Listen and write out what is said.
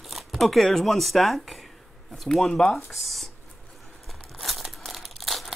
Okay, there's one stack. That's one box.